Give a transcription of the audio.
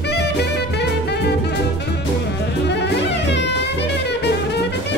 (no speech)